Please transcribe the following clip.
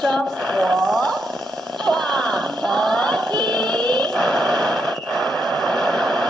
生活创和平。